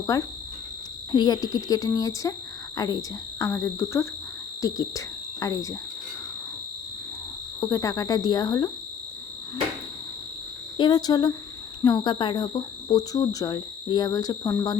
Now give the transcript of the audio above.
নৌকার। রিয়া টিকিট কেটে নিয়েছে। আর এই যে আমাদের দুটোর টিকিট, আর এই যে ওকে টাকাটা দেওয়া হলো। এবার চলো নৌকা পার হবো। প্রচুর জল। রিয়া বলছে ফোন বন্ধ।